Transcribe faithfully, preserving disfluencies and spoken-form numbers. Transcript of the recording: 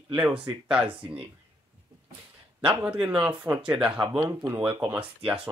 Les États-Unis. N'a rentré dans la frontière d'Ahabong pour nous voir comment situation.